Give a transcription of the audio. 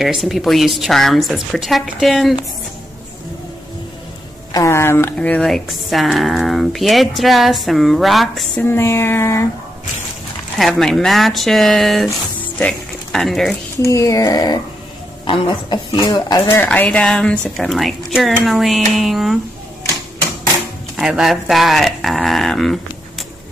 Some people use charms as protectants. I really like some piedra, some rocks in there. I have my matches stick under here with a few other items if I'm like journaling. I love that.